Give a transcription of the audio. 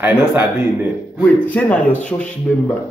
I no sabi him name. Wait, shey na your church member?